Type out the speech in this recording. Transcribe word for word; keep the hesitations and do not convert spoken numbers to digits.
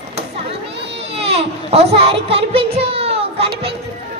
స్వామి, ఓసారి కనిపించు, కనిపించు.